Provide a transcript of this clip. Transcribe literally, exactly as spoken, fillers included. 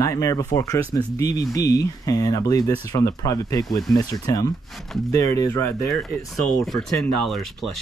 Nightmare Before Christmas D V D, and I believe this is from the private pick with Mister Tim. There it is right there. It sold for ten dollars plus.